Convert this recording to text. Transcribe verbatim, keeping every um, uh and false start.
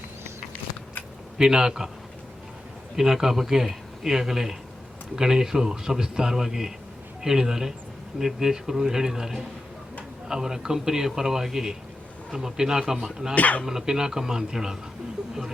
ಪಿನಾಕ ಪಿನಾಕ ಬಗ್ಗೆ ಈಗಾಗಲೇ ಗಣೇಶು ಸವಿಸ್ತಾರವಾಗಿ ಹೇಳಿದ್ದಾರೆ, ನಿರ್ದೇಶಕರು ಹೇಳಿದ್ದಾರೆ. ಅವರ ಕಂಪನಿಯ ಪರವಾಗಿ ನಮ್ಮ ಪಿನಾಕಮ್ಮ, ನಾನು ನಮ್ಮನ್ನು ಪಿನಾಕಮ್ಮ ಅಂತ ಹೇಳೋದು.